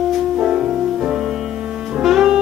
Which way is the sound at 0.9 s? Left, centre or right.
Centre.